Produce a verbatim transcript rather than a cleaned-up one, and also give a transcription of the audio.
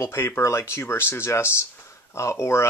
Paper like Cubert suggests, uh, or